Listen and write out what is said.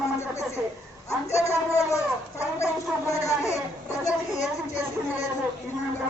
అని చెప్పేసి. అంతేకాని వాళ్ళు పై పై చూపులే కానీ ప్రజలకి ఏది చేసింది లేదు. ఇది మేము.